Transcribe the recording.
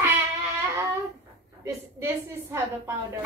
This is how the powder.